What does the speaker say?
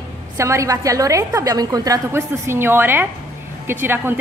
Siamo arrivati a Loreto, abbiamo incontrato questo signore che ci racconterà.